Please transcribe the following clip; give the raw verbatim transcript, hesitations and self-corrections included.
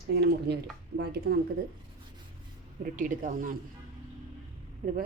ഇങ്ങനെ മുറിഞ്ഞു വരും. ബാക്കിയത്തെ നമുക്കിത് ഉരുട്ടിയെടുക്കാവുന്നതാണ്. ഇതിപ്പോൾ.